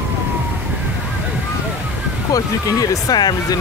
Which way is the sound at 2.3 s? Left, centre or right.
Left.